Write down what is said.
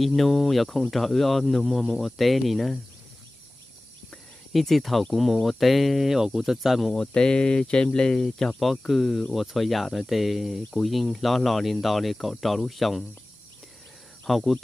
Ib hnub yuav khoom nrog wb ob nug muag mus ua teb li na. Ib txij thaum kuv mus ua teb uas kuv txawj txawj mus ua teb tseb nplej cog pob kws ua txhua yam no ces kuv yeej hlob hlo li nto li 16 lub xyoos. Ho kuv